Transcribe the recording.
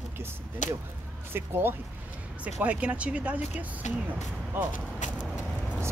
Aqui assim, entendeu? Você corre aqui na atividade aqui assim, ó. Ó.